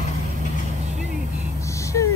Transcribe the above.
Sheesh.